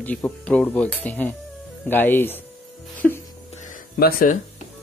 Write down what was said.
जी को प्रोड बोलते हैं गाइस। बस।